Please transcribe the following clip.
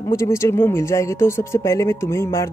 मुझे मिस्टर मो मिल जाएगा तो सबसे पहले मैं तुम्हें ही मार।